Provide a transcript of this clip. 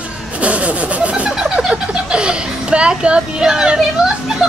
Back up, you know. People, let's go.